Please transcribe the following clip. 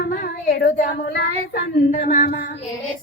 ఏడు జాములాయ సందమామ.